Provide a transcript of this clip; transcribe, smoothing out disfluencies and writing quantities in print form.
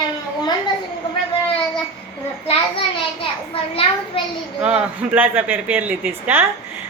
મનપસંદ કપડાં પહેરવાના, પ્લાઝો ને એટલે ઉપર બ્લાઉઝ પહેરી લીધું. હા, પ્લાઝા પહેરી લીધી છે કા?